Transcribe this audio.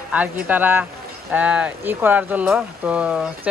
আর কি তারা ই করার জন্য তো।